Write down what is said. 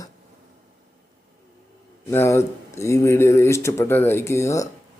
ഈ വീഡിയോ ഇഷ്ടപ്പെട്ടാൽ ലൈക്ക് ചെയ്യുക.